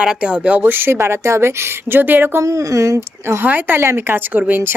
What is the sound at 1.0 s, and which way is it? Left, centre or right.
A woman's voice, right.